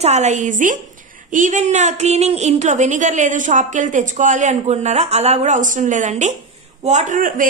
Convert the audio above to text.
చాలా easy. Even cleaning ఇంట్లో vinegar లేదు షాప్కి వెళ్ళి తెచ్చుకోవాలి అనుకుంటున్నారా, అలా కూడా అవసరం లేదండి. వాటర్.